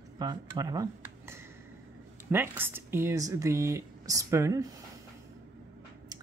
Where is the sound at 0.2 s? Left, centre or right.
Centre.